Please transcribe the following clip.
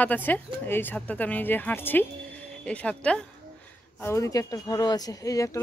ছাদ আছে, এই ছাদটাতে আমি যে হাঁটছি, এই ছাদটা। আর ওদিকে একটা ঘরও আছে, এই যে একটা।